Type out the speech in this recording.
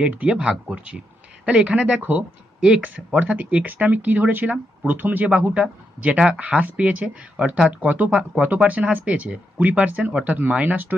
দিয়ে ভাগ করছি। তাহলে এখানে দেখো এক্স, অর্থাৎ এক্সটা আমি কী ধরেছিলাম, প্রথম যে বাহুটা যেটা হ্রাস পেয়েছে, অর্থাৎ কত পার্সেন্ট হ্রাস পেয়েছে, 20%, অর্থাৎ -20।